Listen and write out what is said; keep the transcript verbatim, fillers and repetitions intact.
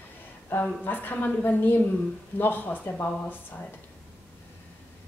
Ähm, was kann man übernehmen noch aus der Bauhauszeit?